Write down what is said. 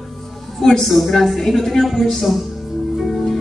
Pulso, gracias. Y no tenía pulso.